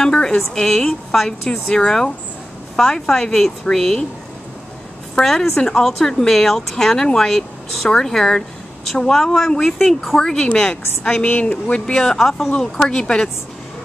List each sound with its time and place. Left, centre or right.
0.0 s a woman's voice: centre
5.2 s a woman's voice: centre
12.5 s a woman's voice: centre